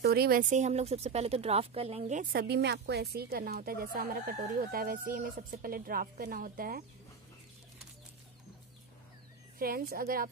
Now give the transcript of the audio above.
कटोरी वैसे ही हम लोग सबसे पहले तो ड्राफ्ट कर लेंगे। सभी में आपको ऐसे ही करना होता है, जैसा हमारा कटोरी होता है वैसे ही हमें सबसे पहले ड्राफ्ट करना होता है। फ्रेंड्स, अगर आप